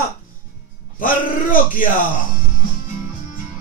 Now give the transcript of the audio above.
Parroquia.